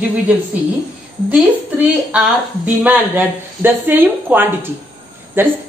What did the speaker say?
Individual C, these three are demanded the same quantity. That is,